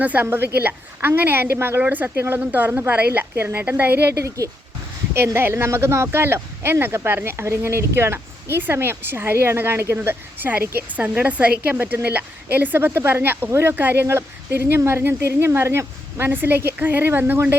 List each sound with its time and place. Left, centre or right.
0.0 s speech: right
1.8 s speech: centre
5.1 s speech: right